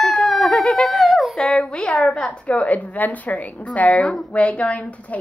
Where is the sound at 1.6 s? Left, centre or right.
Centre.